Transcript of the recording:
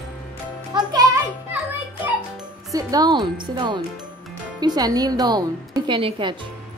Okay, I will catch. Sit down, sit down. Christian, kneel down. Can you catch?